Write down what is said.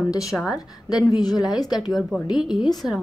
The shower, then visualize that your body is surrounded.